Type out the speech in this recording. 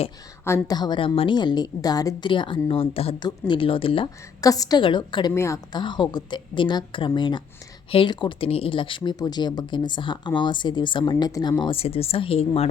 ಅಂತಹವರ ಮನೆಯಲ್ಲಿ ದಾರಿದ್ರ್ಯ ಅನ್ನುವಂತಹದ್ದು ನಿಲ್ಲೋದಿಲ್ಲ, ಕಷ್ಟಗಳು ಕಡಿಮೆ ಆಗ್ತಾ ಹೋಗುತ್ತೆ ದಿನ ಕ್ರಮೇಣ. ಹೇಳ್ಕೊಡ್ತೀನಿ ಈ ಲಕ್ಷ್ಮೀ ಪೂಜೆಯ ಬಗ್ಗೆಯೂ ಸಹ. ಅಮಾವಾಸ್ಯೆ ದಿವಸ, ಮಣ್ಣೆತ್ತಿನ ಅಮಾವಾಸ್ಯೆ ದಿವಸ ಹೇಗೆ.